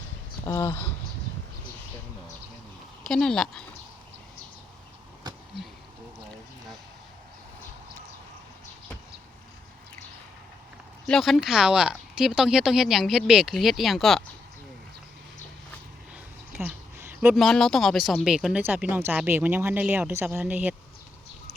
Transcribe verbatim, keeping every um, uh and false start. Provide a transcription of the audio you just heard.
เออ แค่นั้นละ แล้วคันขาวอ่ะ ที่ต้องเฮ็ดต้องเฮ็ดหยังเฮ็ดเบรกคือเฮ็ดอิหยังก็ ค่ะ รถนอนเราต้องเอาไปซ่อมเบรกก่อนเด้อจ้าพี่น้องจ๋าเบรกมันยังบ่ทันได้แล้วเด้อจ้าบ่ทันได้เฮ็ด